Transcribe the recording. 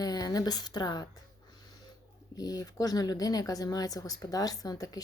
Не без втрат. І в кожної людини, яка займається господарством, таке.